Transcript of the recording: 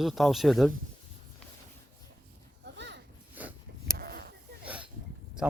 Tavsiye ederim.